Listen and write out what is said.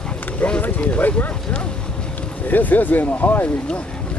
His in a hurry, no.